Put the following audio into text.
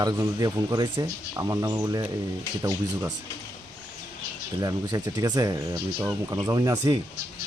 আরেকজন দিয়ে ফোন করাইছে, আমার নামে বলে এই সেটা অভিযোগ আছে। তাহলে আমি কইছি আচ্ছা ঠিক আছে, আমি তো মুখানো যাওয়াই না আছি।